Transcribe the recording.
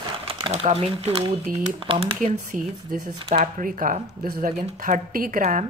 Now coming to the pumpkin seeds, this is paprika. This is again 30 gram.